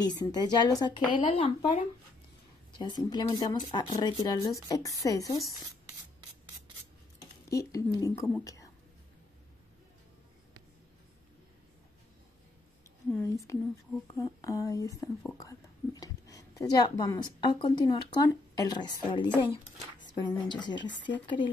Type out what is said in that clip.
Listo, entonces ya lo saqué de la lámpara. Ya simplemente vamos a retirar los excesos. Y miren cómo queda. Ay, es que no enfoca. Ahí está enfocando. Miren. Entonces ya vamos a continuar con el resto del diseño. Esperen, yo cierro este acrílico.